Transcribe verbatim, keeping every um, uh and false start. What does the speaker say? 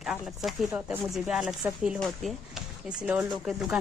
अलग सा फील होता है, मुझे भी अलग सा फील होती है, इसलिए उन लोग के दुकान।